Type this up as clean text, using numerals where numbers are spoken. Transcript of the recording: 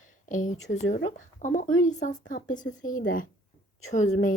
çözüyorum. Ama ön lisans KPSS'yi de çözmeye